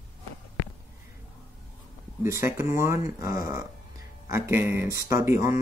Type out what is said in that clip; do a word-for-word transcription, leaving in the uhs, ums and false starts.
The second one, uh, I can study online.